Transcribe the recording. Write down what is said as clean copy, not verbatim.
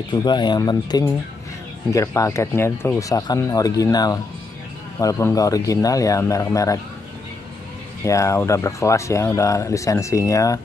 Juga yang penting gear paketnya itu usahakan original. Walaupun nggak original ya merek-merek ya udah berkelas ya, udah lisensinya.